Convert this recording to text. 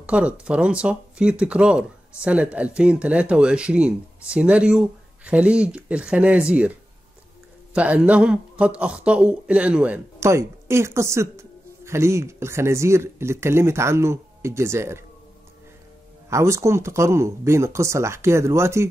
فكرت فرنسا في تكرار سنة 2023 سيناريو خليج الخنازير، فأنهم قد أخطأوا العنوان. طيب إيه قصة خليج الخنازير اللي اتكلمت عنه الجزائر؟ عاوزكم تقارنوا بين القصة اللي هحكيها دلوقتي.